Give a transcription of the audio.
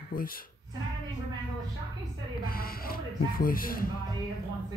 Boys. Tonight on the Ingraham Angle, a shocking study about how COVID attacks the human body has once